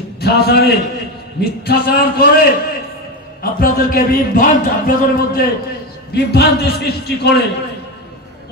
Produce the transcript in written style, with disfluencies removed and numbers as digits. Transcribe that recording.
মিথ্যাচার করে আপনাদেরকে বিভ্রান্ত, আপনাদের মধ্যে বিভ্রান্তি সৃষ্টি করে।